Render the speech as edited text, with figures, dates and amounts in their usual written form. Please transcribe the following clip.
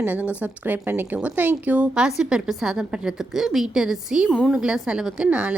பண்ணாதவங்க சப்ஸ்கிரைப் பண்ணிக்கோங்க. Thank you. பாசிப்பருப்பு சாதம் பண்ணுறதுக்கு வீட்டரிசி 3 கிளாஸ் அளவுக்கு 4.